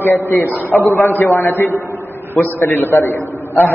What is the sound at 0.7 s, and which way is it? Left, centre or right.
Speech, left.